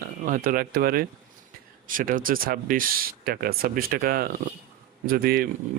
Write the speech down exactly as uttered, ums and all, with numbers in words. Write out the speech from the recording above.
হয়তো রাখতে পারে, সেটা হচ্ছে ছাব্বিশ টাকা। ছাব্বিশ টাকা যদি।